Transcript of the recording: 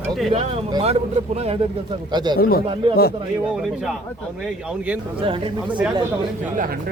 ಈಗ ಮಾಡಿಬಿಟ್ರೆ ಪುನಃ ಎರಡೆರಡು ಕೆಲಸ ಆಗುತ್ತೆ. ಅದೇ. ಅಲ್ಲಿ ಅದೇ ಥರ. ನೀವು ಒಂದು ನಿಮಿಷ, ಅವ್ನಿಗೇನು?